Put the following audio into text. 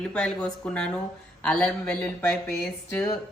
ఉల్లిపాయలు కోసుకున్నాను, అల్లం వెల్లుల్లిపాయ పేస్ట్.